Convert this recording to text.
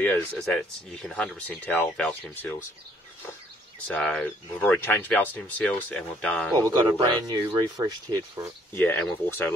Is that you can 100% tell valve stem seals. So we've already changed valve stem seals, and we've done. Well, we've got a brand new refreshed head for it. Yeah, and we've also